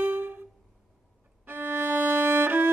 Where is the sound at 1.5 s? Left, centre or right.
Right.